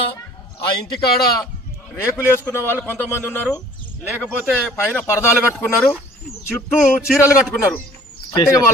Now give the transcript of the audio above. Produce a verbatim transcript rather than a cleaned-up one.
ఆ ఇంటికాడ రేకులు వేసుకున్న వాళ్ళు కొంతమంది ఉన్నారు, లేకపోతే పైన పరదాలు కట్టుకున్నారు, చుట్టూ చీరలు కట్టుకున్నారు. అంటే.